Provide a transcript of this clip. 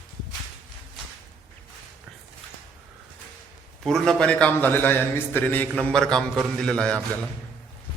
पूर्णपणे काम झालेलं आहे आणि मिस्त्रीने एक नंबर काम करून दिलेलं आहे आपल्याला.